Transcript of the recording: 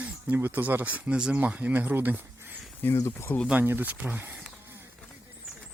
Нібито зараз не зима і не грудень, і не до похолодання йдуть справи.